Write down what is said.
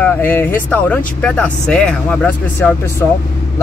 Restaurante Pé da Serra. Um abraço especial, pessoal.